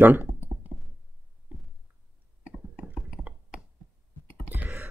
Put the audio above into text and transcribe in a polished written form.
Done.